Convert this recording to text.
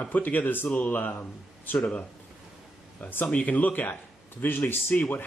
I put together this little sort of a something you can look at to visually see what